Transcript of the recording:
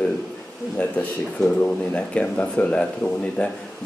Ne tessék fölróni nekem, de föl lehet róni, de.